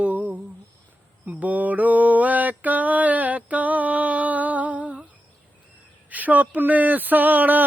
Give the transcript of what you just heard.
বড় একা একা, স্বপ্নে সাড়া।